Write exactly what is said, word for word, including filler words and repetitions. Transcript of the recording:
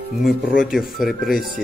Мы против репрессий.